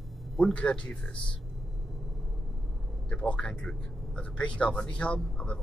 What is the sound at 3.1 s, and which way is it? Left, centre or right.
Speech, left.